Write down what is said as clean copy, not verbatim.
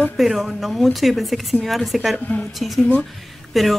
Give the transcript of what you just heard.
Pero no mucho. Yo pensé que se me iba a resecar muchísimo, pero